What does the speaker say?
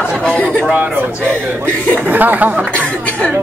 It's called vibrato. It's all good.